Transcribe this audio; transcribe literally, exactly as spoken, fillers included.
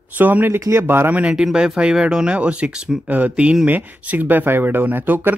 सो, हमने लिख लिया बारह में nineteen by five add होना है और सिक्स तीन में six by five add होना है। तो कर।